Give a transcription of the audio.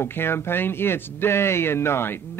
Campaign, it's day and night.